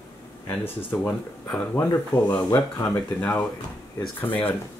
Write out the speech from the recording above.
And this is the one wonderful webcomic that now is coming out.